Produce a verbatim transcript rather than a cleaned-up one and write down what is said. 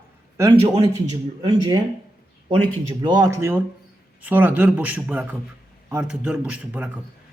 Önce on ikinci önce on ikinci bloğa atlıyor. Sonra dört boşluk bırakıp artı dört boşluk bırakıp.